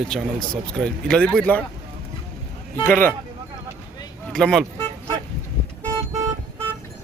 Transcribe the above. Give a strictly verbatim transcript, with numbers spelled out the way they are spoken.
Channel subscribe. ఇట్లా తిప్పు, ఇట్లా ఇక్కడ రా, ఇట్లా మలుపు.